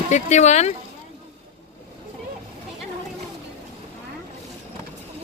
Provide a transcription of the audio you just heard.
51?